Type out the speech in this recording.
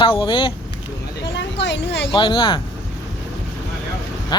ช้าบ่พี่ กำลังก้อยเนื้ออยู่ ก้อยเนื้อ